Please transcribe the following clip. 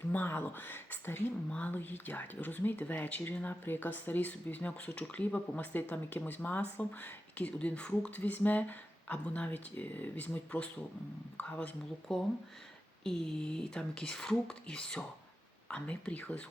Мало. Старі мало їдять. Ви розумієте, ввечері, наприклад, старий собі візьме кусочок хліба, помастить там якимось маслом, якийсь один фрукт візьме, або навіть візьмуть просто кава з молоком, і там якийсь фрукт, і все. А ми приїхали з